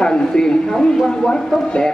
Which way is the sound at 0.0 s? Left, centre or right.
Centre.